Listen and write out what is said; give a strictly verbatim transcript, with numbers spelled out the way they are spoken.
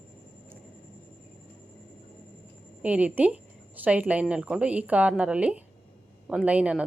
ಈ ರೀತಿ straight line ಎಳ್ಕೊಂಡು ಈ ಕಾರ್ನರಲ್ಲಿ ಒಂದು ಲೈನ್ ಅನ್ನೋದು.